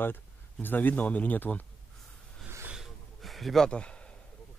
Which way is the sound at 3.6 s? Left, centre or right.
Left.